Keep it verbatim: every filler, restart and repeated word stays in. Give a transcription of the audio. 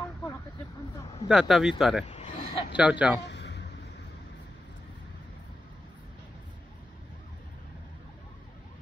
Acolo către pantofi. Data viitoare. Ciao, ciao.